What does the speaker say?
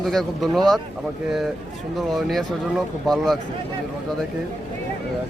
বন্ধুকে খুব ধন্যবাদ আমাকে সুন্দরভাবে নিয়ে আসার জন্য, খুব ভালো লাগছে নবীর রোজা দেখে।